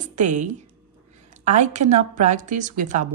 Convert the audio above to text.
Day, I cannot practice with a